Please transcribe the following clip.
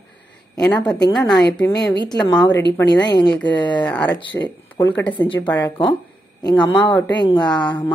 ஏன்னா பார்த்திங்கன்னா நான் எப்பயுமே வீட்டில் மாவு ரெடி பண்ணி தான் எங்களுக்கு அரைச்சி கொழுக்கட்டை செஞ்சு பழக்கம். எங்கள் அம்மாவாகட்டும் எங்கள்